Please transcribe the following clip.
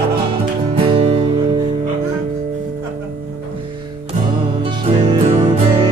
Hush, little